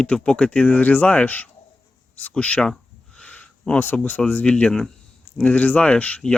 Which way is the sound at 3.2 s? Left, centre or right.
Left.